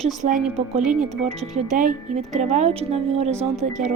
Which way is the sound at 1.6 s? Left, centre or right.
Right.